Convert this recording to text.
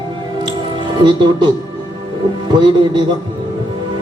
வீட்டை விட்டு போயிட வேண்டியதுதான்.